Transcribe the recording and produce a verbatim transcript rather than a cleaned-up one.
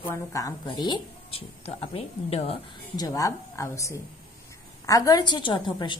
કામ કરે છે. તો આપણે ડ જવાબ આવશે. આગળ છે ચોથો પ્રશ્ન.